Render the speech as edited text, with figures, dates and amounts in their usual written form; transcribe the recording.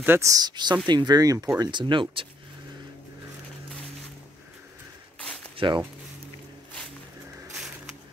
That's something very important to note. So.